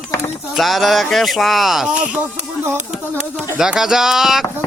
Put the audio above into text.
4 আর 1 5। দেখা যাক।